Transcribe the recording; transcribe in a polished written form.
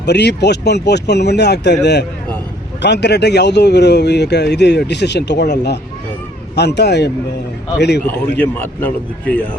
ಬರೀ postpone postpone ಆಗ್ತಾ ಇದೆ. ಕಾಂಕ್ರೀಟಾಗಿ ಯಾವುದೂ ಇದು ಡಿಸಿಷನ್ ತಗೊಳ್ಳಲ್ಲ ಅಂತ ಹೇಳಿ. ಅವ್ರಿಗೆ ಮಾತನಾಡೋದಕ್ಕೆ.